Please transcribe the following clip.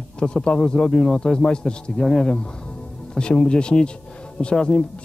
To, co Paweł zrobił, no to jest majstersztyk, ja nie wiem. To się mu będzie śnić. No, trzeba z nim.